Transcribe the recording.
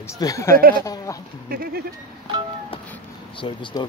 Soll ich das da?